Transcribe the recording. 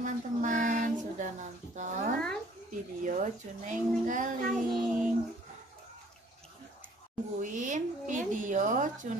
Teman-teman sudah nonton video Cuneng Galing. Tungguin video.